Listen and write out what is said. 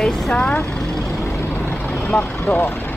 Sa McDo.